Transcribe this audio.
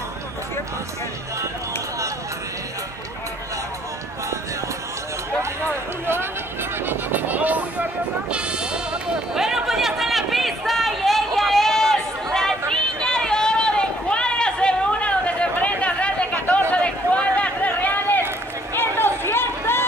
Bueno, pues ya está en la pista y ella es la niña de oro de Cuadras de Luna, donde se enfrenta al Real de 14 de Cuadras, 3 reales, el 200.